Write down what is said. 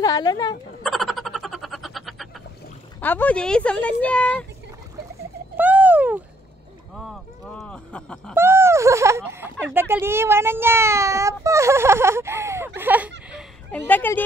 Lala na. Apo, di isam na niya. Poo! Poo! Nagdakal di iwanan niya. Poo! Nagdakal di.